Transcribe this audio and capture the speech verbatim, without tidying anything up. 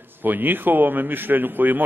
Po njihovome mišljenju koji